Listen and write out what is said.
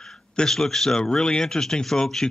This looks really interesting, folks. You